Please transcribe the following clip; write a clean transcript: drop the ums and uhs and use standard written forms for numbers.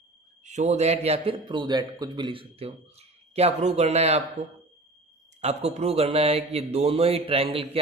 Show that या फिर prove that, कुछ भी लिख सकते हो। क्या प्रूव करना है आपको? आपको प्रूव करना है कि ये दोनों ही ट्रायंगल क्या।